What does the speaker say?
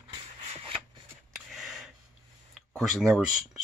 Of course, it never